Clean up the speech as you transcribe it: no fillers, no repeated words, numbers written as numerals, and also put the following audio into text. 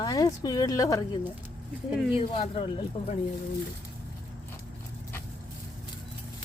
ഞാൻ സ്പീഡിലാണ് പറിക്കുന്നത്. എനിക്കിത് മാത്രമല്ലല്ലോ പണി, അതുകൊണ്ട്.